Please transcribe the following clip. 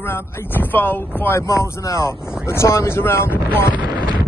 Around 85 miles an hour. The time is around 1.